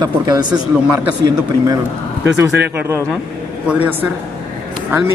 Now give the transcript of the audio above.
Porque a veces lo marca siguiendo primero. Entonces te gustaría jugar dos, ¿no? Podría ser.